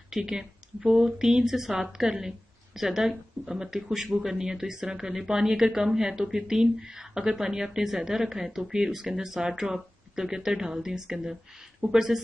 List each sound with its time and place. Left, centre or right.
0.1 s a woman's voice: centre